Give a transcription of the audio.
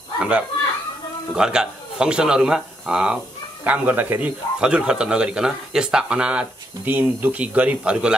हाम्रा घरका फङ्सनहरूमा काम गर्दाखेरि फजुल खर्च नगरिकन यस्ता अनाथ, दीन, दुखी, गरिबहरूको।